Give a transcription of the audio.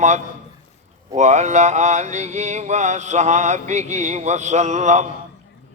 ওয়া আলা আলিহি ওয়া সাহাবিহি ওয়া সাল্লাম।